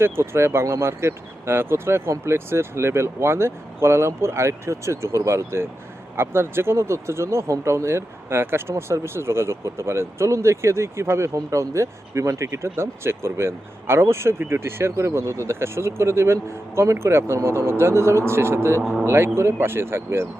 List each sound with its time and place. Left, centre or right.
0.0 s speech: right